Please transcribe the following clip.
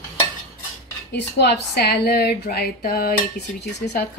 इसको आप सैलड, रायता या किसी भी चीज़ के साथ।